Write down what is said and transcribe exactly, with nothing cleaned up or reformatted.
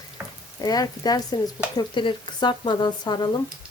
Eğer ki derseniz bu köfteleri kızartmadan saralım.